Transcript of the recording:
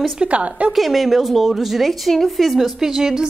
Me explicar. Eu queimei meus louros direitinho, fiz meus pedidos.